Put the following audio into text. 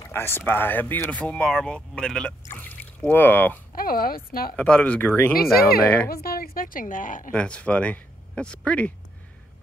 I spy a beautiful marble. Whoa. Oh, I was not. I thought it was green down there. I was not expecting that. That's funny. That's pretty.